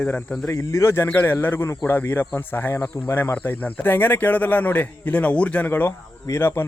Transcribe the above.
ಅಂತಂದ್ರೆ ಇಲ್ಲಿರೋ ಜನಗಳು ಎಲ್ಲರಿಗೂ ಕೂಡ ವೀರಪ್ಪನ್ ಸಹಾಯನ ತುಂಬಾನೇ ಮಾಡ್ತಾ ಇದ್ನಂತೆ. ಹೆಂಗೇನೆ ಕೇಳೋದಲ್ಲ ನೋಡಿ, ಇಲ್ಲಿನ ಊರ್ ಜನಗಳು ವೀರಪ್ಪನ್.